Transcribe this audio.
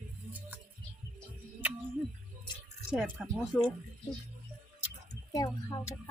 แซ่บครับโมซู เดี๋ยวเขาก็